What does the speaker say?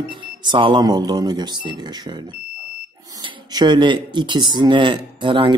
Sağlam olduğunu gösteriyor şöyle. Şöyle ikisine herhangi